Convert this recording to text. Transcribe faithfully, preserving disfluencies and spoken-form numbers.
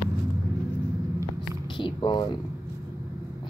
Just keep on.